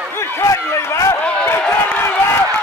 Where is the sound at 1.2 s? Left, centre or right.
Centre.